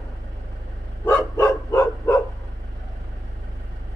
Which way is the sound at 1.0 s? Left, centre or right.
Centre.